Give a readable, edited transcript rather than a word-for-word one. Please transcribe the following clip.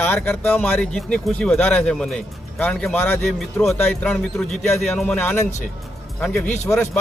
હાર કરતાં મારી જીતની ખુશી વધારે છે મને, કારણ કે મારા જે મિત્રો હતા એ ત્રણ મિત્રો જીત્યા છે, એનો મને આનંદ છે. કારણ કે 20 વર્ષ.